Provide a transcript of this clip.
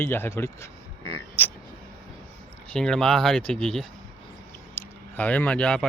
થઈ જશે થોડીક. શિંગડામાં આ સારી થઈ ગઈ છે. હવે એમાં જ આ.